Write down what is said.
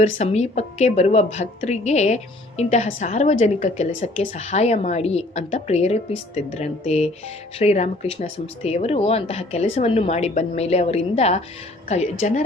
ಸಮೀಪಕ್ಕೆ ಬರುವ ಭಕ್ತರಿಗೆ ಇಂತಹ ಸಾರ್ವಜನಿಕ ಕೆಲಸಕ್ಕೆ ಸಹಾಯ ಮಾಡಿ ಅಂತ ಪ್ರೇರೇಪಿಸ್ತಿದ್ರಂತೆ. ಶ್ರೀರಾಮಕೃಷ್ಣ ಸಂಸ್ಥೆಯವರು ಅಂತಹ ಕೆಲಸವನ್ನು ಮಾಡಿ ಬಂದ ಮೇಲೆ ಅವರಿಂದ ಜನರ.